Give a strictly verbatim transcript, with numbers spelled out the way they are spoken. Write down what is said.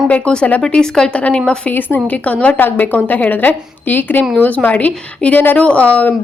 ಬೇಕು, ಸೆಲೆಬ್ರಿಟೀಸ್ಗಳ ಥರ ನಿಮ್ಮ ಫೇಸ್ ನಿಮಗೆ ಕನ್ವರ್ಟ್ ಆಗಬೇಕು ಅಂತ ಹೇಳಿದ್ರೆ ಈ ಕ್ರೀಮ್ ಯೂಸ್ ಮಾಡಿ. ಇದೇನಾದ್ರು.